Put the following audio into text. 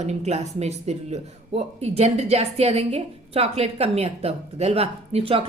ನಿಮ್ಮ ಕ್ಲಾಸ್ಮೇಟ್ಸ್ ಇರಲಿ. ಈ ಜನರು ಜಾಸ್ತಿ ಆದಂಗೆ ಚಾಕ್ಲೇಟ್ ಕಮ್ಮಿ ಆಗ್ತಾ ಹೋಗ್ತದೆ ಅಲ್ವಾ? ನೀವು ಚಾಕ್ಲೇಟ್.